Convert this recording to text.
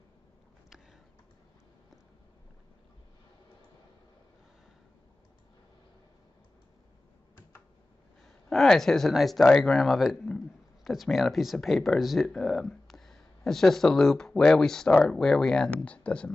All right, here's a nice diagram of it. That's me on a piece of paper. It's just a loop, where we start, where we end, doesn't